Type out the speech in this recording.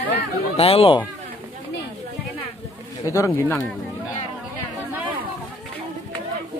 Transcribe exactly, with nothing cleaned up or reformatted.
Telo. Itu rengginang.